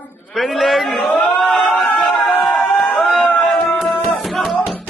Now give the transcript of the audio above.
Spænd i læggen!